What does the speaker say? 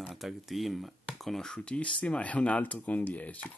Una tag team conosciutissima e un altro con 10.